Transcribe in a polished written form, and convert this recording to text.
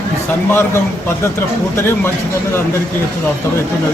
ఈ సన్మార్గం పద్ధతిలో పోతేనే మంచిదన్నది అందరికీ అర్థమవుతున్నది.